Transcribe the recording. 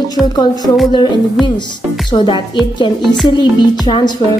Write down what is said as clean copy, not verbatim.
Controller and wheels so that it can easily be transferred.